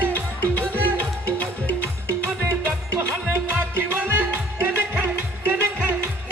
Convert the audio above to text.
ওরে রাত পোহালে পাখি বলে।